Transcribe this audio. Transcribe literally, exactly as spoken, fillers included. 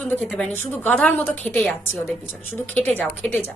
খেতে পারিনি, শুধু গাধার মতো খেটে যাচ্ছি ওদের পিছনে, শুধু খেটে যাও খেটে যাও।